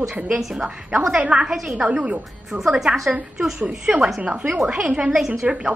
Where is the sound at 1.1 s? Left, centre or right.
Centre.